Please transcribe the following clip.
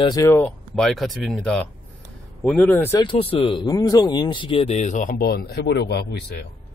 안녕하세요, 마이카TV입니다. 오늘은 셀토스 음성 인식에 대해서 한번 해보려고 하고 있어요.